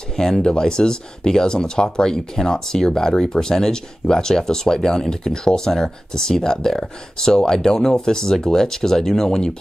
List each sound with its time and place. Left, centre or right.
0.1 s speech: centre